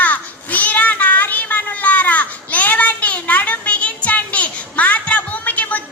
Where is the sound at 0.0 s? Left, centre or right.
Left.